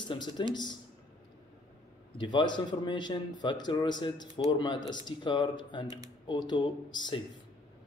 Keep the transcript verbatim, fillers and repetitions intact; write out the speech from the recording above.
System settings, device information, factory reset, format S D card, and auto save.